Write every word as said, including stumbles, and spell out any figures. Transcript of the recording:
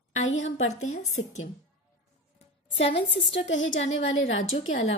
आइए हम पढ़ते हैं सिक्किम। सेवन सिस्टर कहे जाने वाले राज्यों के अलावा।